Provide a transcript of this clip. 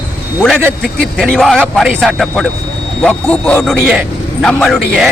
உலகத்துக்கு தெளிவாக பறைசாட்டப்படும். வக்ஃபு போர்டுடைய நம்மளுடைய